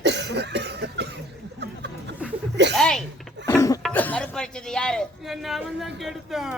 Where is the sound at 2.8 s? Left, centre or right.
Centre.